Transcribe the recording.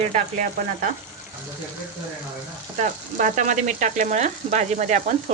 टाकले आपण आता. आता भातामध्ये मीठ टाकल्यामुळे भाजीमध्ये आपण.